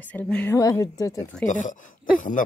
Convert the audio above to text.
بس هالمرة ما بده تدخله. دخلنا.